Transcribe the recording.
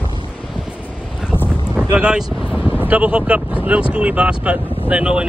You guys, double hook up, little schoolie bass, but they're nowhere